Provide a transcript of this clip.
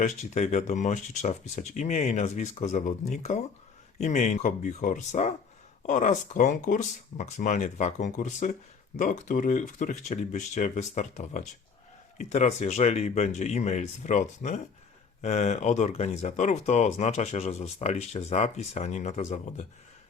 Treści tej wiadomości trzeba wpisać imię i nazwisko zawodnika, imię i hobby horse'a oraz konkurs, maksymalnie dwa konkursy, w których chcielibyście wystartować. I teraz jeżeli będzie e-mail zwrotny od organizatorów, to oznacza się, że zostaliście zapisani na te zawody.